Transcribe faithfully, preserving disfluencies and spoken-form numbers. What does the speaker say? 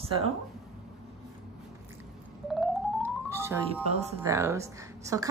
So, show you both of those. So